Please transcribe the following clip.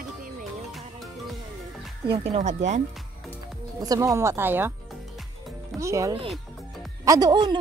Yung parang kinuha niya. Yung kinuha diyan? Gusto mo kumuha tayo? Ng shell? Ah, doon.